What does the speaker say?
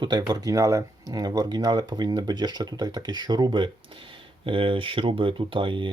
Tutaj w oryginale powinny być jeszcze tutaj takie śruby tutaj.